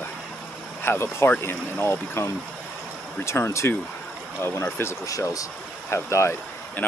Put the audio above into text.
have a part in and all become returned to when our physical shells have died. And